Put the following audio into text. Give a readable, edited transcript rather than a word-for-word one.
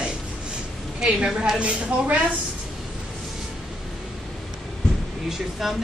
Okay, remember how to make the whole rest? Use your thumb.